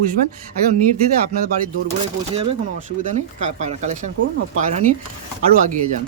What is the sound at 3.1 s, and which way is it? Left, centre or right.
Speech, right.